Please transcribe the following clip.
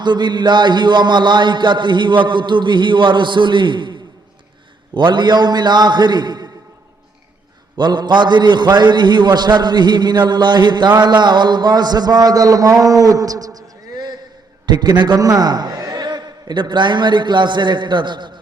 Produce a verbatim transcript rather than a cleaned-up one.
বিল্লাহি ওয়া মালাইকাতিহি ওয়া কুতুবিহি ওয়া রুসুলিহি ওয়াল ইয়াউমিল আখিরি ওয়াল কাদিরি খায়রিহি ওয়া শাররিহি মিনাল্লাহি তাআলা ওয়াল বাস বাদাল মাউত। ঠিক কিনা কন না? এটা প্রাইমারি ক্লাসের একটা।